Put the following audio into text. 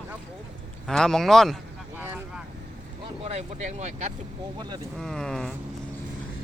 หาหมองนอน นอนบ่ได้บ่แดงหน่อยกัดจุดโปหมดเลยดิ อืม